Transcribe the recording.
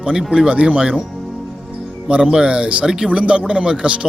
பனிப்பொழிவு அதிகமாயிரும். ரொம்ப சறுக்கி விழுந்தா கூட நமக்கு கஷ்டம்.